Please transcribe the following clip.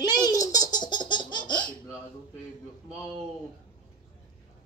Tiblado ti views mo.